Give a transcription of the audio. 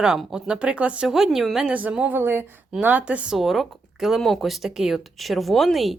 От, наприклад, сьогодні у мене замовили на Т-40 килимок ось такий от червоний.